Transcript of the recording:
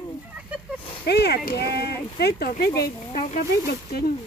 Peb hais tias peb tuam peb de tau koj peb de ceev.